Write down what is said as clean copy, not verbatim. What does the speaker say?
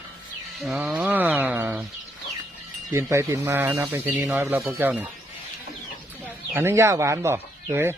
อ๋อ ปีนไปปีนมานะเป็นชนีน้อยเราพวกเจ้าเนี่ย อันนั้นหญ้าหวานบ่เฮ้ย